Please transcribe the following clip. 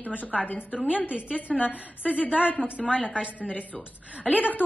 Потому что каждый инструменты, естественно, созидают максимально качественный ресурс. Лето.